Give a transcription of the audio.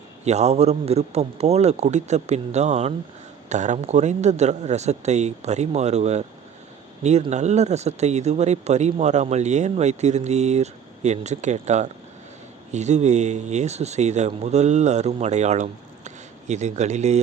யாவரும் விருப்பம் போல குடித்த பின்தான் தரம் குறைந்த ரசத்தை பரிமாறுவர். நீர் நல்ல ரசத்தை இதுவரை பரிமாறாமல் ஏன் வைத்திருந்தீர் என்று கேட்டார். இதுவே இயேசு செய்த முதல் அரும் அடையாளம். இது கலிலேயா.